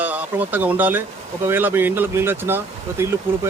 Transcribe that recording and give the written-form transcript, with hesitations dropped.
అప్రమత్తంగా ఉండాలి. ఒకవేళ మీ ఇండ్లకు నీళ్ళు వచ్చినా లేకపోతే ఇల్లు కూలిపోయే.